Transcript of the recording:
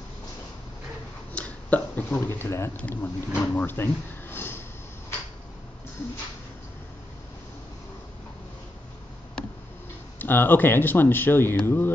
But before we get to that, I do want to do one more thing. Okay, I just wanted to show you.